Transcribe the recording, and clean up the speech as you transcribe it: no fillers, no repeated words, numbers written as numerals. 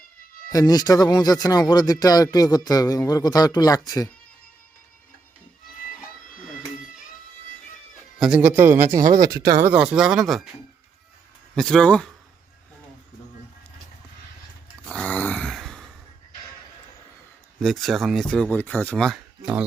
এই নিচটা তো পৌঁছাচ্ছে না, উপরের দিকটা আর একটু এ করতে হবে, উপরে কোথাও একটু লাগছে। ম্যাচিং করতে হবে, ম্যাচিং হবে তো, ঠিকঠাক হবে তো, অসুবিধা হবে না তো মিস্ত্রিবাবু? দেখছি এখন মিস্ত্রিবাবু পরীক্ষা হচ্ছে। মা কেমন।